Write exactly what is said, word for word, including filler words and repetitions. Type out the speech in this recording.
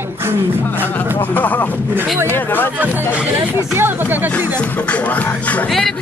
Ой, я сделала пока как.